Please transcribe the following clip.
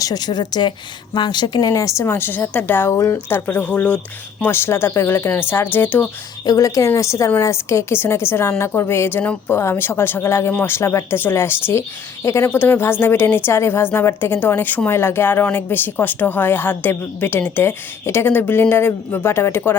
শ্বশুর হচ্ছে মাংস কিনে নিয়ে আসছে, মাংসের সাথে ডাউল, তারপরে হলুদ, মশলা, তারপরে এগুলো কিনে নিয়ে আসছে। আর যেহেতু এগুলো কিনে নিয়ে আসছে, তার মানে আজকে কিছু না কিছু রান্না করবে, এই জন্য আমি সকাল সকাল আগে মশলা বাটতে চলে আসছি। এখানে প্রথমে ভাজনা বেটে নিচ্ছি, আর এই ভাজনা বাটতে কিন্তু অনেক সময় লাগে আর অনেক বেশি কষ্ট হয় হাত দিয়ে বেটে নিতে। এটা কিন্তু ব্লেন্ডারে বাটাবাটি করা।